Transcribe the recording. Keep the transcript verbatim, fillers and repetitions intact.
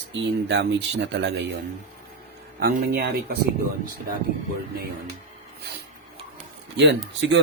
In damage na talaga yon. Ang nangyari kasi doon sa dating board na yon, yun, siguro.